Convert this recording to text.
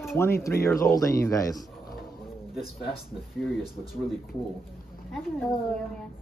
23 years older than you guys. This Fast and the Furious looks really cool. That's really serious.